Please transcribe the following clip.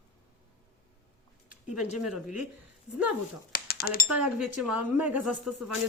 I będziemy robili znowu to. Ale to, jak wiecie, ma mega zastosowanie.